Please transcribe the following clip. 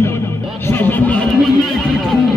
Shagon Bahagon, wallahi karkaru.